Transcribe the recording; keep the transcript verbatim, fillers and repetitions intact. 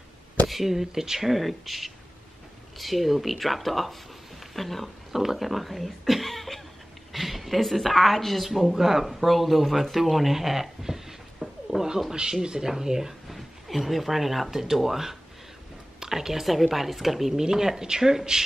To the church to be dropped off. I know, don't look at my face. This is, I just woke up, rolled over, threw on a hat. Oh, I hope my shoes are down here. And we're running out the door. I guess everybody's gonna be meeting at the church.